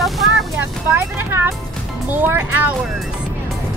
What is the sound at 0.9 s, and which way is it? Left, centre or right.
Speech, right.